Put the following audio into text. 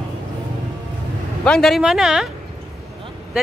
Bang, dari mana?